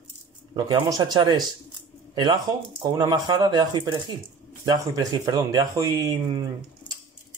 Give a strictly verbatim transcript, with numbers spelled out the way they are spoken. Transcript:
Lo que vamos a echar es el ajo con una majada de ajo y perejil. De ajo y perejil, perdón, de ajo y...